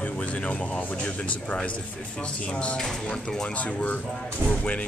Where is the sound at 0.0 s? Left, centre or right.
Left.